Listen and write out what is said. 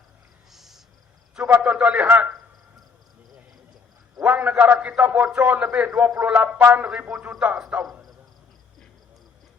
Cuba tuan-tuan lihat. Wang negara kita bocor lebih 28 ribu juta setahun.